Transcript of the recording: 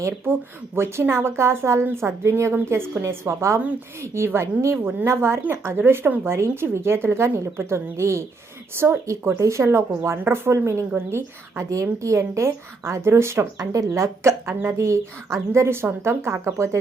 నేర్పు, వచ్చిన అవకాశాలను సద్వినియోగం చేసుకునే స్వభావం, ఇవన్నీ ఉన్నవారిని అదృష్టం వరించి విజేతలుగా నిలుపుతుంది. సో ఈ కొటేషన్లో ఒక వండర్ఫుల్ మీనింగ్ ఉంది. అదేమిటి అంటే, అదృష్టం అంటే లక్ అన్నది అందరి సొంతం. కాకపోతే.